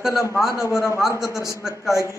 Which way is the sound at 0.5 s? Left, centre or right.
Left.